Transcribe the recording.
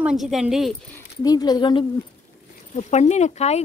మంచిదండి. దీంట్లో ఇదిగోండి పండిన కాయ.